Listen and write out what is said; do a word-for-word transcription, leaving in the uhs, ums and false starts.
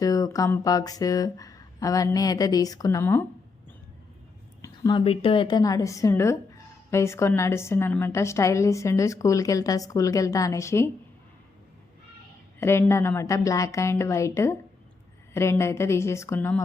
కంపాక్స్ అవన్నీ అయితే తీసుకున్నాము. మా బిట్టు అయితే నడుస్తుండు, వేసుకొని నడుస్తుండు అనమాట. స్టైల్ చేస్తుండు, స్కూల్కి వెళ్తా స్కూల్కి వెళ్తా అనేసి. రెండు అనమాట, black and white రెండు అయితే తీసేసుకున్నాం.